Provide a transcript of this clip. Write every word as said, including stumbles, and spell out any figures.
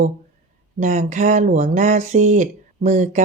นางข้าหลวงหน้าซีด มือก